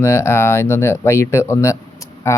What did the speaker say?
ഇന്നൊന്ന് വൈകിട്ട് ഒന്ന്.